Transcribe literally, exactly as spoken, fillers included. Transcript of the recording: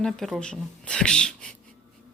На пирожное. Так що.